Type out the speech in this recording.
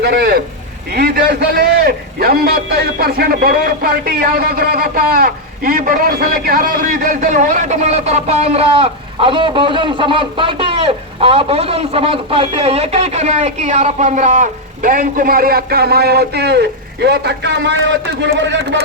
ಈ ದೇಶದಲ್ಲಿ 85% ಬಡವರ ಪಾರ್ಟಿ ಯಾವ್ದಾದ್ರು ಅದಪ್ಪ, ಈ ಬಡವರ ಸಲಕ್ಕೆ ಯಾರಾದ್ರೂ ಈ ದೇಶದಲ್ಲಿ ಹೋರಾಟ ಮಾಡತ್ತಾರಪ್ಪ ಅಂದ್ರ ಅದು ಬಹುಜನ್ ಸಮಾಜ ಪಾರ್ಟಿ. ಆ ಬಹುಜನ್ ಸಮಾಜ ಪಾರ್ಟಿಯ ಏಕೈಕ ನಾಯಕಿ ಯಾರಪ್ಪ ಅಂದ್ರ ಬ್ಯಾಂಕ್ ಕುಮಾರಿ ಅಕ್ಕ ಮಾಯಾವತಿ. ಇವತ್ತು ಅಕ್ಕ ಮಾಯಾವತಿ ಗುಲ್ಬರ್ಗಕ್ಕೆ.